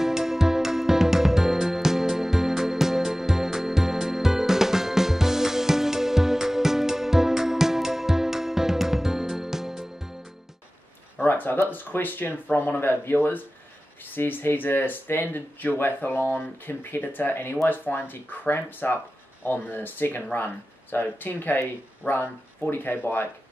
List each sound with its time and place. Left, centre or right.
0.0 s music: centre
11.1 s a sound: left
11.7 s speech: left